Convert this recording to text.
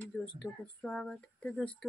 दोस्तों का स्वागत है। तो दोस्तों।